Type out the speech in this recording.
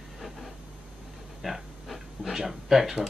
Now, we'll jump back to our